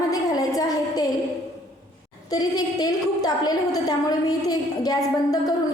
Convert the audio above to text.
मध्ये घालायचं आहे तेल. तर इथे तेल खूप तापलेलं होतं, त्यामुळे मी इथे गॅस बंद करून.